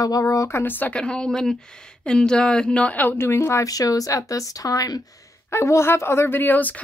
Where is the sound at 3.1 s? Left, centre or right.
Left.